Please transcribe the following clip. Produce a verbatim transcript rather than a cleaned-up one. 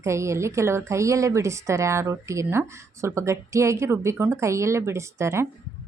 ಕೈಯಲ್ಲಿ. ಕೆಲವರು ಕೈಯಲ್ಲೇ ಬಿಡಿಸ್ತಾರೆ ಆ ರೊಟ್ಟಿಯನ್ನು, ಸ್ವಲ್ಪ ಗಟ್ಟಿಯಾಗಿ ರುಬ್ಬಿಕೊಂಡು ಕೈಯಲ್ಲೇ ಬಿಡಿಸ್ತಾರೆ.